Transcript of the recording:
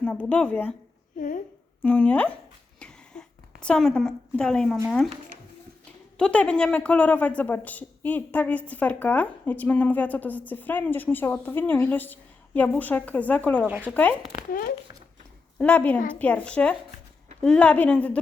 Na budowie. No nie? Co my tam dalej mamy? Tutaj będziemy kolorować, zobacz. I tak jest cyferka. Ja Ci będę mówiła, co to za cyfra i będziesz musiał odpowiednią ilość jabłuszek zakolorować, ok? Labirynt pierwszy. Labirynt.